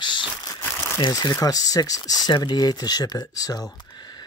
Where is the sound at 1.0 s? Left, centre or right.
Left.